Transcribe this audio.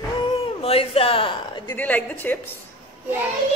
Moiza, did you like the chips? Yeah.